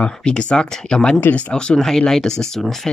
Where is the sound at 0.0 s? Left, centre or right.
Centre.